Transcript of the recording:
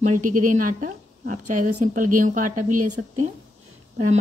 Multigrain आटा। आप चाहे तो सिंपल गेहूं का आटा भी ले सकते हैं, पर हम।